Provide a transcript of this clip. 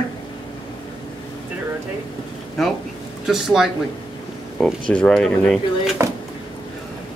Did it rotate? Nope, just slightly. Oh, she's right at your knee. Your leg.